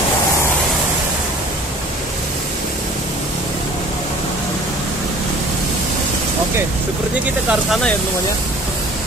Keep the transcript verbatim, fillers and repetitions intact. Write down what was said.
Oke, sepertinya kita ke arah sana ya teman-teman ya.